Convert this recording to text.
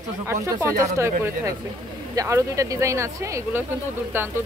850 টাকা করে থাকবে। যে আরো দুইটা ডিজাইন আছে, এগুলো কিন্তু দুর্দান্ত।